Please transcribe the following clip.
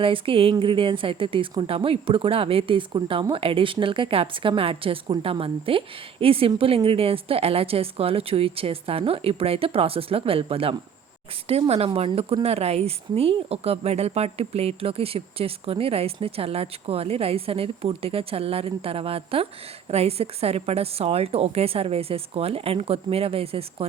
రైస్కి ఏ ఇంగ్రీడియంట్స్ అయితే తీసుకుంటామో ఇప్పుడు కూడా అవే తీసుకుంటాము. అడిషనల్గా క్యాప్సికమ్ యాడ్ చేసుకుంటాం అంతే. ఈ సింపుల్ ఇంగ్రీడియంట్స్తో ఎలా చేసుకోవాలో చూయించేస్తాను. ఇప్పుడైతే ప్రాసెస్లోకి వెళ్ళిపోదాం. నెక్స్ట్ మనం వండుకున్న రైస్ని ఒక వెడల్పాటి ప్లేట్లోకి షిఫ్ట్ చేసుకొని రైస్ని చల్లార్చుకోవాలి. రైస్ అనేది పూర్తిగా చల్లారిన తర్వాత రైస్కి సరిపడా సాల్ట్ ఒకేసారి వేసేసుకోవాలి అండ్ కొత్తిమీర వేసేసుకొని.